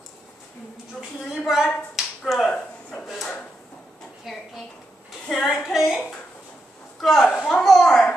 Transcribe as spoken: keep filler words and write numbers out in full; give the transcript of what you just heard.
Zucchini bread. Good. My favorite. Carrot cake. Carrot cake. Good. One more.